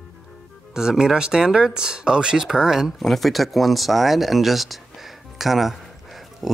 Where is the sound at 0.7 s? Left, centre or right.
Centre.